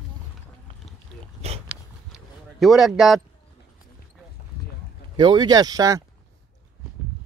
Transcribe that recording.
Jó reggelt! Jó, ügyesen!